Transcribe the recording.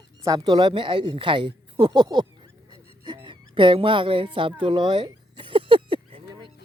สามตัวร้อยไม่ไออึ่งไข่โอ้โหแพงมากเลยสามตัวร้อย ผมยังไม่